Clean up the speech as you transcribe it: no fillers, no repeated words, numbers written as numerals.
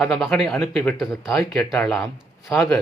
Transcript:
அந்த மகனை அனுப்பிவிட்டு அந்த தாய் கேட்டாளாம், ஃபாதர்.